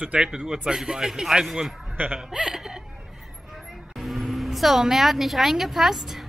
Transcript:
To date mit Uhrzeit überall, mit allen Uhren. So, mehr hat nicht reingepasst.